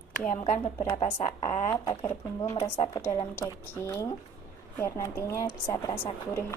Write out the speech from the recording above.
Diamkan beberapa saat agar bumbu meresap ke dalam daging, biar nantinya bisa terasa gurih.